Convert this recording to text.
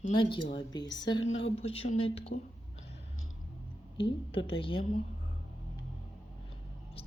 Наділа бісер на робочу нитку і додаємо.